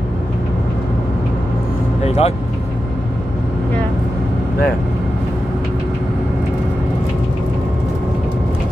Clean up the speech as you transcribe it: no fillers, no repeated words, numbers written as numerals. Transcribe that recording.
There you go. Yeah. There.